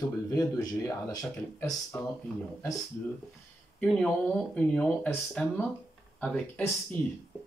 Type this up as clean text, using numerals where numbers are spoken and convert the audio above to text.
ال V de G على شكل S1 union S2 union union SM avec SI.